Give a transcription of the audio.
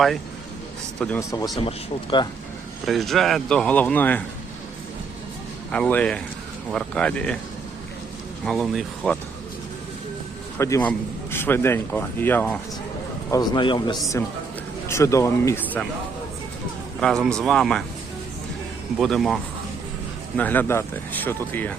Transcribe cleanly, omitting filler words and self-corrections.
198 маршрутка приїжджає до головної алеї в Аркадії. Головний вход. Ходімо швиденько, я вас ознайомлюсь з цим чудовим місцем. Разом з вами будемо наглядати, що тут є.